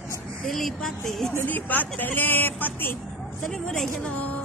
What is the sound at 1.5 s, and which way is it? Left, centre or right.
Speech, left.